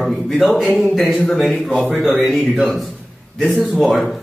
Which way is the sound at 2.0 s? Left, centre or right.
Centre.